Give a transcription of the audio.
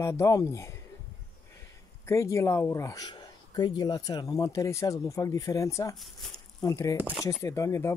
La doamne, că-i de la oraș, că-i de la țară, nu mă interesează, nu fac diferența între aceste doamne, dar.